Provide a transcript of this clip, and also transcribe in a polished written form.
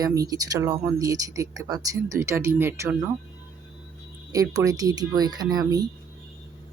আমি কিছুটা লবণ দিয়েছি, দেখতে পাচ্ছেন, দুইটা ডিমের জন্য। এরপরে দিয়ে দিব এখানে আমি।